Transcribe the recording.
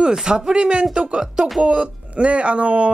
サプリメントとこうね、